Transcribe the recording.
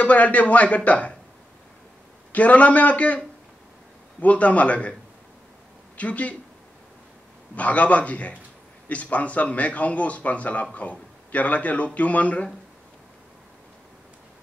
और एलडीएफ वहां इकट्ठा है। केरला में आके बोलता हम अलग है, क्योंकि भागा भागी है। इस 5 साल मैं खाऊंगा, उस 5 साल आप खाओगे। केरला के लोग क्यों मान रहे हैं?